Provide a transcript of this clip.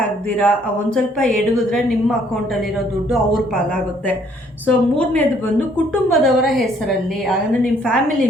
ಆಗ್ದಿರಾ ಒಂದು ಸ್ವಲ್ಪ ಎಡವಿದ್ರೆ ನಿಮ್ಮ ಅಕೌಂಟಲ್ಲಿರೋ ದುಡ್ಡು ಅವ್ರ ಪಾಲಾಗುತ್ತೆ. ಸೊ ಮೂರನೇದು ಬಂದು ಕುಟುಂಬದವರ ಹೆಸರಲ್ಲಿ, ಹಾಗಂದ್ರೆ ನಿಮ್ಮ ಫ್ಯಾಮಿಲಿ.